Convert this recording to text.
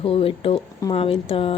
ಹೂವಿಟ್ಟು ಮಾವಿನ.